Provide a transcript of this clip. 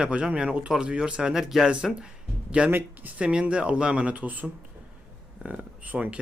Yapacağım. Yani o tarz videoları sevenler gelsin. Gelmek istemeyen de Allah'a emanet olsun. Son kez.